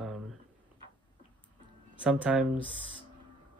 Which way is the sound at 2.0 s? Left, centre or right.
Centre.